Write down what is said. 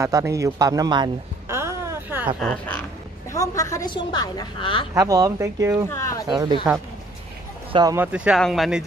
ตอนนี้อยู่ปั๊มน้ำมัน อ๋อค่ะ ครับผม ค่ะค่ะห้องพักเขาได้ช่วงบ่ายนะคะ ครับผม thank you ค่ะ สวัสดีครับ So, mao to siya ang manager.